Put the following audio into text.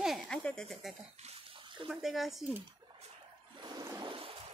ねえ、あいたいたいたいたいた。熊手が足に。